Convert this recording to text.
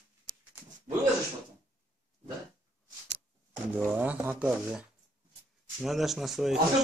Выложишь потом? Да? Да, а как же? Надо ж на своих.